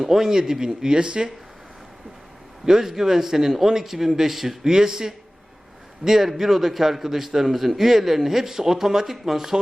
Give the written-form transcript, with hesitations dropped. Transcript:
17.000 üyesi, Özgüvensen'in 12.500 üyesi, diğer bürodaki arkadaşlarımızın üyelerinin hepsi otomatikman.